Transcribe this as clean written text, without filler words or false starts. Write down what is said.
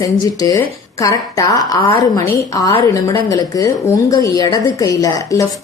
செஞ்சுட்டு கரெக்டா 6:06 உங்க இடது கையில லெஃப்ட்